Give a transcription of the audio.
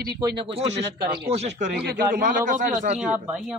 भी कोई ना कोई मेहनत करेंगे, कोशिश करेंगे, क्योंकि मालिक का साथ आप भाई हैं।